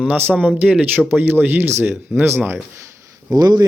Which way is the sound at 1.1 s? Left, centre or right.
Right.